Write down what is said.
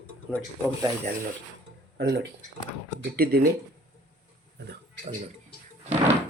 ನೋಡಿ, ಹೋಗ್ತಾ ಇದೆ. ಅಲ್ಲಿ ನೋಡಿ, ಅಲ್ಲಿ ನೋಡಿ, ಬಿಟ್ಟಿದ್ದೀನಿ ಅದು. ಅಲ್ಲಿ ನೋಡಿ.